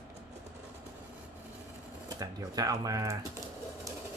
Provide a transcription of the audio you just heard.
แต่เดี๋ยวจะเอามา